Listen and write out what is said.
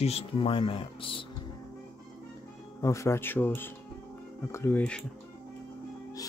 Used my maps. Oh, that shows Croatia.